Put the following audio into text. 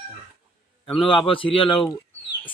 Emno abo serial.